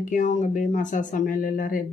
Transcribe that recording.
உங்கள் பேமாசா சமையல் எல்லோரும்.